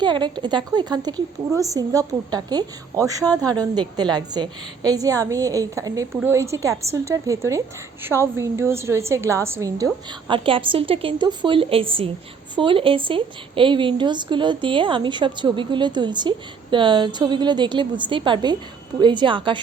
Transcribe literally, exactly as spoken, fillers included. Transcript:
দেখো, এখান থেকে পুরো সিঙ্গাপুরটাকে অসাধারণ দেখতে লাগছে। এই যে আমি এইখানে পুরো এই যে ক্যাপসুলটার ভেতরে সব উইন্ডোজ রয়েছে, গ্লাস উইন্ডো, আর ক্যাপসুলটা কিন্তু ফুল এসি, ফুল এসি। এই উইন্ডোজগুলো দিয়ে আমি সব ছবিগুলো তুলছি। ছবিগুলো দেখলে বুঝতেই পারবে এই যে আকাশ।